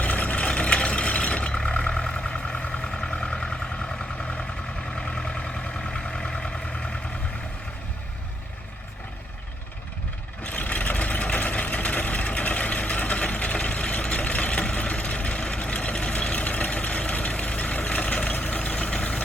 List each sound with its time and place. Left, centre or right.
0.0 s vehicle: left
0.4 s vehicle: left
5.1 s vehicle: left
10.4 s vehicle: left